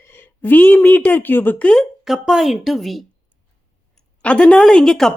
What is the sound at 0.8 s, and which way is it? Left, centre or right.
Speech, left.